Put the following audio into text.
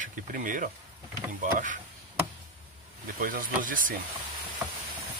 Aqui primeiro, ó, aqui embaixo. Depois as duas de cima.